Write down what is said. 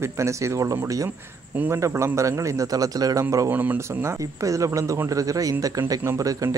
விற்பனை செய்து கொள்ள முடியும். உங்கள்ட விளம்பரங்கள் இந்த தளத்தில் இடம்பெற வேணும்னு சொன்னால் இப்போ இதில் விழுந்து கொண்டிருக்கிற இந்த கண்டெக்ட் நம்பருக்கு கண்டெக்ட்.